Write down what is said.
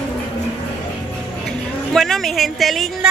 Bueno, mi gente linda,